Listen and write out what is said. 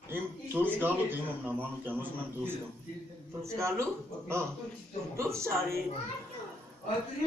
Իմ դուրս գալու դիմումն է, Մանուկյան, ուզում եմ դուրս գամ։ Դուրս գալու։ Հա։ Դուրս արի։